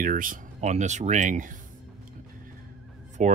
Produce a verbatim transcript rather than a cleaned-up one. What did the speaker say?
On this ring for